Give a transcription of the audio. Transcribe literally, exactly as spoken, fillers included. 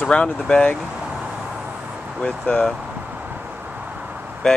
Surrounded the bag with uh, bag.